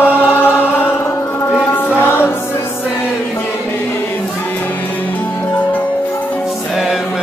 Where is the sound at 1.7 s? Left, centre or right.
Left.